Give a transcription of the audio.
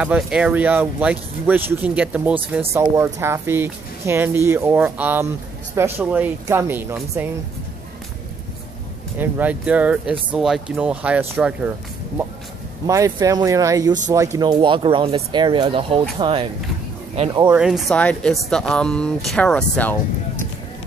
An area like which you can get the most famous sour taffy, candy, or especially gummy, you know what I'm saying? And right there is the, like, you know, highest striker. My family and I used to, like, you know, walk around this area the whole time. And over inside is the carousel.